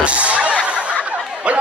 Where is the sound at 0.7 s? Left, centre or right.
Right.